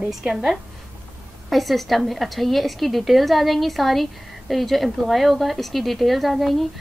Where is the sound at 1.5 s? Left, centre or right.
Centre.